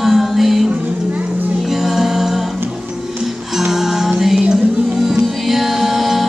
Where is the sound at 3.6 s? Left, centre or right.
Centre.